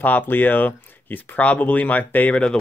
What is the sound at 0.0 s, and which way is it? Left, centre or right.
Speech, left.